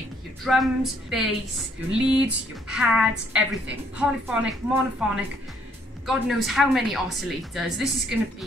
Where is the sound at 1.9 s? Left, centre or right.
Centre.